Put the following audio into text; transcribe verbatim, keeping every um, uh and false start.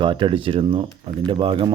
കാറ്റടിച്ചിരുന്നു. അതിന്റെ ഭാഗമായി.